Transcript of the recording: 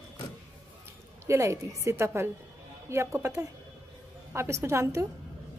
ये लाई थी सीताफल, ये आपको पता है, आप इसको जानते हो?